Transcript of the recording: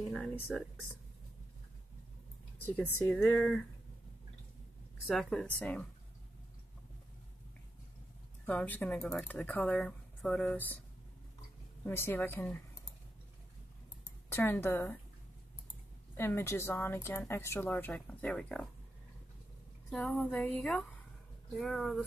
96. So you can see there, exactly the same. So I'm just going to go back to the color photos. Let me see if I can turn the images on again. Extra large icons. There we go. So there you go. There are the